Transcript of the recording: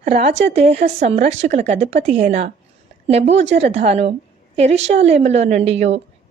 రాజదేహ సంరక్షకులకు అధిపతి అయిన నెబూజరదాను యెరూషలేములో నుండి.